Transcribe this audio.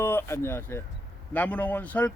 안녕하세요. 나무농원.